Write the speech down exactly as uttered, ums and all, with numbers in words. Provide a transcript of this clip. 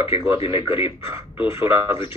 Svake godine grip, tu su različiti.